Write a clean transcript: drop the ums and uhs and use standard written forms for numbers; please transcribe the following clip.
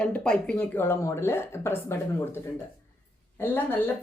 രണ്ട് പൈപ്പിംഗ് ഒക്കെ ഉള്ള മോഡല്, പ്രസ് ബട്ടണും കൊടുത്തിട്ടുണ്ട്. എല്ലാം നല്ല.